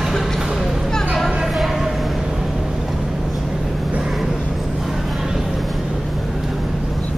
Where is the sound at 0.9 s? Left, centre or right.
Centre.